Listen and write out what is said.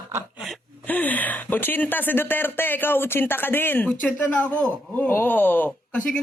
80 si Duterte, ikaw 80 ka din. 80 na ako. Oo. Oo. Kasi.